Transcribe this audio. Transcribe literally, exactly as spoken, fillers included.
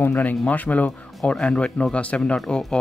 Phone running Marshmallow or Android Nougat seven point oh.